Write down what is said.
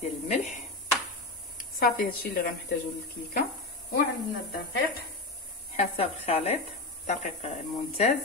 ديال الملح. صافي هادشي اللي غنحتاجو للكيكه. وعندنا الدقيق حسب الخليط، دقيق الممتاز.